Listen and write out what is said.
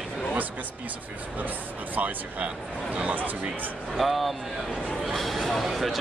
What's the best piece of advice you had in the last 2 weeks?